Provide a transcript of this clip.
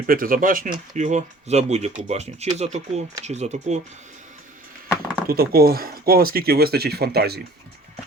Кріпити за башню його, за будь-яку башню. Чи за таку, чи за таку. Тут в кого скільки вистачить фантазії.